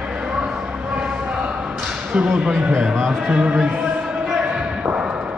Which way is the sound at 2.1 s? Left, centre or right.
Right.